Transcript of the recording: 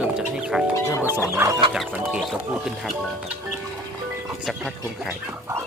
จะให้ไข่เริ่มผสมแล้วนะครับ จากสังเกตตัวผู้ขึ้นทับแล้วนะครับ อีกสักพักคงไข่